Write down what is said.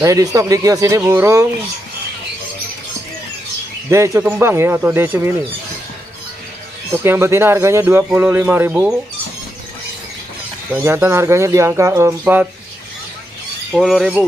Nah, di stok di kios ini burung decu kembang ya, atau decu mini. Untuk yang betina harganya 25.000. Yang jantan harganya di angka 40.000.